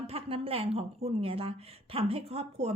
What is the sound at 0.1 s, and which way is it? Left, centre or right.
Speech, right.